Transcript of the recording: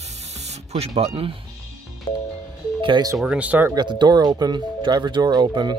Push button. Okay, so we're gonna start. We got the door open, driver's door open.